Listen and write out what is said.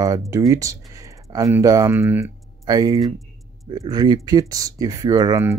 do it. And I repeat, if you are an